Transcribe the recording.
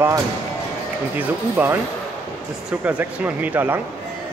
Bahn. Und diese U-Bahn ist ca. 600 Meter lang.